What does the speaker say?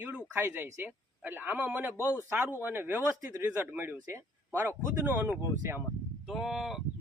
ઈળું ખાઈ જાય છે. એટલે આમાં મને બહુ સારું અને વ્યવસ્થિત રિઝલ્ટ મળ્યું છે. મારો ખુદનો અનુભવ છે આમાં તો.